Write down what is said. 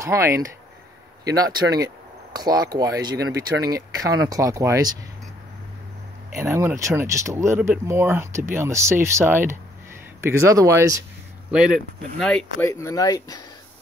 Behind, you're not turning it clockwise, you're going to be turning it counterclockwise. And I'm going to turn it just a little bit more to be on the safe side, because otherwise, late at night, late in the night,